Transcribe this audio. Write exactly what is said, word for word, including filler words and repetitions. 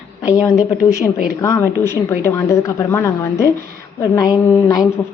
பையன் வந்து இப்போ டியூஷன் போயிருக்கான். அவன் டியூஷன் போயிட்டு வந்ததுக்கப்புறமா நாங்கள் வந்து ஒரு நைன் நைன் ஃபிஃப்டி.